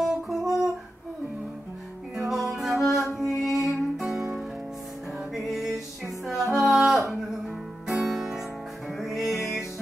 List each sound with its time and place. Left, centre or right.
0.0 s guitar: centre
2.1 s music: centre
9.4 s music: left